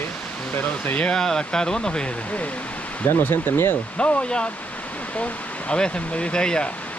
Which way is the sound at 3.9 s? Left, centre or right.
Left.